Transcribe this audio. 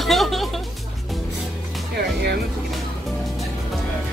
Here, I'm gonna take it.